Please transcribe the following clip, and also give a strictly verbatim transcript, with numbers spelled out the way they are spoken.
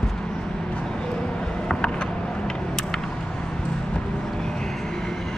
(no speech)